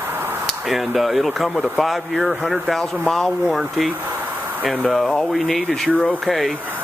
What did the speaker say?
And it'll come with a 5-year, 100,000 mile warranty. And all we need is your okay.